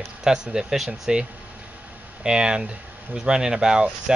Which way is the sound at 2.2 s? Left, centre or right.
Centre.